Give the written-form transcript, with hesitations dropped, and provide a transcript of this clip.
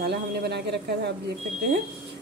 मसाला हमने बना के रखा था, आप देख सकते हैं।